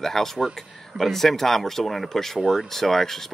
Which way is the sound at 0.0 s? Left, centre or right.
Centre.